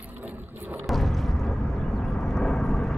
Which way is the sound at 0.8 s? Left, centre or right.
Centre.